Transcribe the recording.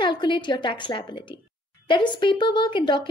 Calculate your tax liability. There is paperwork and